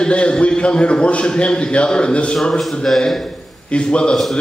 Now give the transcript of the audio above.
Today, as we've come here to worship Him together in this service today, He's with us today.